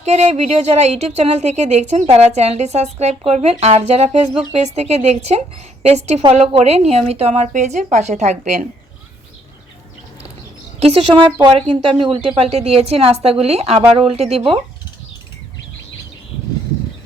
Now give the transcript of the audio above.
আজকের এই ভিডিও যারা ইউটিউব চ্যানেল থেকে দেখছেন তারা চ্যানেলটি সাবস্ক্রাইব করবেন, আর যারা ফেসবুক পেজ থেকে দেখছেন পেজটি ফলো করে নিয়মিত আমার পেজের পাশে থাকবেন। কিছু সময় পর কিন্তু আমি উল্টে পাল্টে দিয়েছি নাস্তাগুলি, আবারও উল্টে দিব।